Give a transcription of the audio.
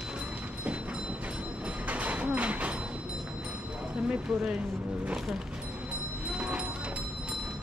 Let me put it in the.